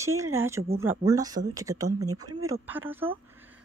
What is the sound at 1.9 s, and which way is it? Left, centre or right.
Speech, right.